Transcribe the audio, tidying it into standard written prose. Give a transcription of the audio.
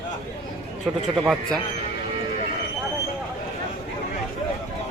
ছোট ছোট বাচ্চা।